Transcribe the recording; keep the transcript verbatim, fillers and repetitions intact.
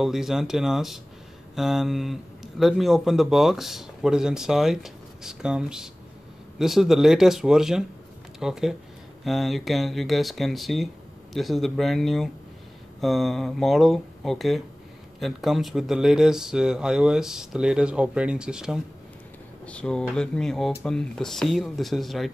These antennas. And let me open the box. What is inside? This comes. This is the latest version. Okay, and you can you guys can see this is the brand new uh, model. Okay, it comes with the latest uh, iOS, the latest operating system. So let me open the seal. This is right.